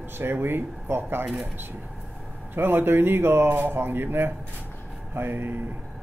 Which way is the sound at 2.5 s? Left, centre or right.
Right.